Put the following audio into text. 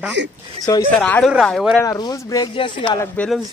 So ఈసారి ఆడుర్రా, ఎవరైనా rules break చేస్తే వాళ్ళకి బెలూన్స్.